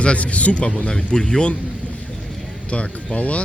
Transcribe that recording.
Азіатський суп або навіть бульйон. Так, палас.